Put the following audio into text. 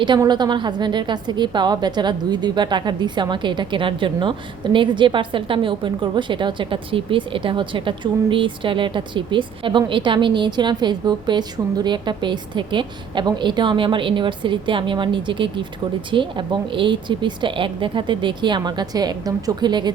এটা মূলত আমার হাজব্যান্ডের কাছ থেকেই পাওয়া, বেচারা দুইবার টাকা দিয়েছে আমাকে এটা কেনার জন্য। তো নেক্সট যে পার্সেলটা আমি ওপেন করব সেটা হচ্ছে একটা থ্রি পিস। এটা হচ্ছে একটা চুনরি স্টাইলের একটা থ্রি পিস এবং এটা আমি নিয়েছিলাম ফেসবুক পেজ সুন্দরী একটা পেজ থেকে, এবং এটাও আমি আমার ইউনিভার্সিটিতে আমি আমার নিজেকে গিফট করেছি। এবং এই থ্রি পিসটা এক দেখাতে দেখে আমার কাছে একদম চোখে লেগে।